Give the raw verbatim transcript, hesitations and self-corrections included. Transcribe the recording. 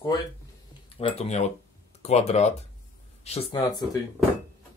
Это у меня вот квадрат шестнадцатый.